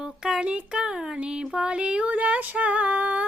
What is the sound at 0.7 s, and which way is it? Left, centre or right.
Speech, centre.